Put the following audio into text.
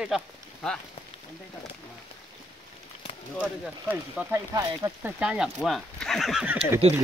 Kuv twb.